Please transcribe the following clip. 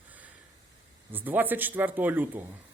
З 24 лютого.